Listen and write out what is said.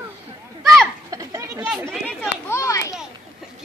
Boom! Do it again. Do it again. Boy.